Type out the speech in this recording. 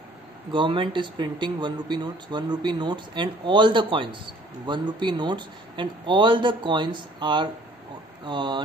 Government is printing 1 rupee notes, 1 rupee notes and all the coins, 1 rupee notes and all the coins are